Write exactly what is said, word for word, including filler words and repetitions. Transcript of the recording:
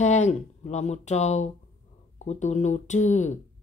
Khang là một trâu của tù nụ trư.